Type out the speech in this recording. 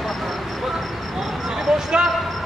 Biri boşta.